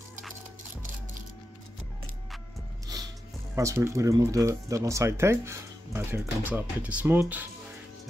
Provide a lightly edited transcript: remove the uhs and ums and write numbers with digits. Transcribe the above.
Once we remove the double side tape, battery comes out pretty smooth.